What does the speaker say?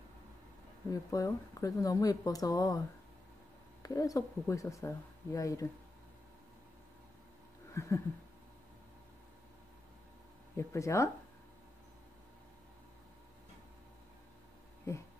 예뻐요. 그래도 너무 예뻐서 계속 보고 있었어요. 이 아이를. 예쁘죠? 예.